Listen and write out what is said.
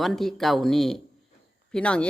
วันที่ 9 นี่ พี่น้อง